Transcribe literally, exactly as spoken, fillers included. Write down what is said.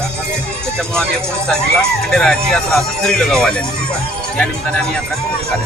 त्याच्यामुळे आम्ही एकोणीस तारखेला खंडेरायाची यात्रा असं ठरविलं गाववाल्यांनी. या निमित्ताने आम्ही यात्रा करू.